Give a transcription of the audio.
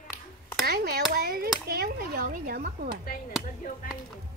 Nãy mèo quay clip kéo cái vô cái vợ mất luôn rồi. Đây nè, bên vô đây.